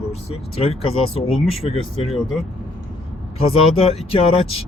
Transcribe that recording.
Doğrusu. Trafik kazası olmuş ve gösteriyordu. Kazada iki araç.